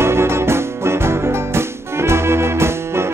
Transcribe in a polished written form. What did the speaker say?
(no speech)